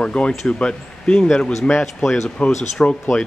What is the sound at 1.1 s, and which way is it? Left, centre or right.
Speech, centre.